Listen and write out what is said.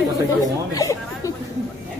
Consegue ver o homem?